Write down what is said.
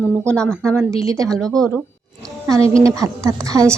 মুনুকো নামান নামান দিলে ভাল পাব আৰু। আৰু এইপিনে ভাত তাত খাই।